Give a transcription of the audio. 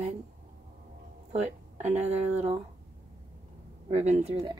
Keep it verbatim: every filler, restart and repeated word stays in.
And put another little ribbon through there.